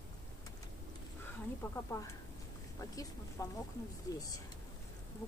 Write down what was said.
Они пока покиснут, помокнут здесь. В